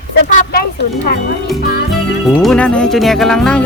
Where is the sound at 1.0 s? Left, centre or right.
Left.